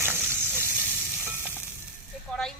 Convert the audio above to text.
সে কড়াই।